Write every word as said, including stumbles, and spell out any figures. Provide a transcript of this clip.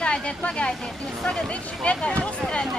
Pagaidiet, pagaidiet, jūs tagad viņš vienkārši uztremē.